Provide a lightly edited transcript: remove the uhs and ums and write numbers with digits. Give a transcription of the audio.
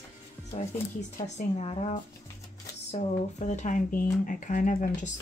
So I think he's testing that out. So for the time being, I kind of am just